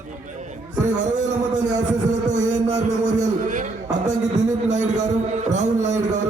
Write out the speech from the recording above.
శ్రీ వరవేలమ్మ తల్లి ఆశీస్సులతో ఏఎన్ఆర్ మెమోరియల్ అద్దంకి దిలీప్ నాయుడు గారు, రాహుల్ నాయుడు గారు.